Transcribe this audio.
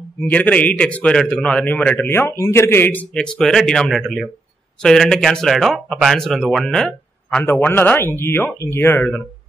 இங்க இருக்கிற 8x square எடுத்துக்கணும், அதை நியூமரேட்டர்லையும், இங்க இருக்க 8x ஸ்கொயரை டினாமினேட்டர்லையும். ஸோ இது ரெண்டும் கேன்சல் ஆயிடும். அப்போ ஆன்சர் வந்து 1. அந்த 1 தான் இங்கேயும் இங்கேயும் எழுதணும்.